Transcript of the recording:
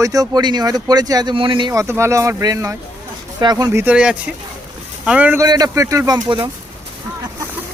বইতেও পড়িনি, হয়তো পড়েছি, হয়তো মনে নেই, অত ভালো আমার ব্রেন নয়। তো এখন ভিতরে যাচ্ছি। আমি মনে করি এটা পেট্রোল পাম্প প্রথম।